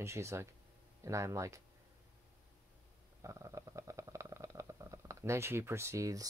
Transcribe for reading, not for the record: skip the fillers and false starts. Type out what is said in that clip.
And she's like, and I'm like, and then she proceeds